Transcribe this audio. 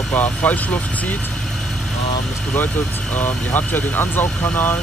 Ob er Falschluft zieht. Das bedeutet, ihr habt ja den Ansaugkanal.